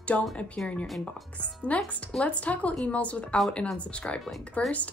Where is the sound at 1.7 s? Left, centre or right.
Left.